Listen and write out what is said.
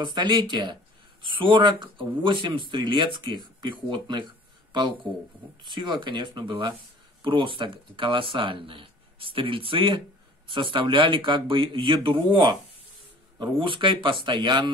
Столетия 48 стрелецких пехотных полков. Сила, конечно, была просто колоссальная. Стрельцы составляли как бы ядро русской постоянной.